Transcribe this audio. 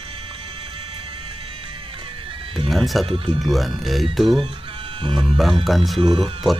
Dengan satu tujuan, yaitu mengembangkan seluruh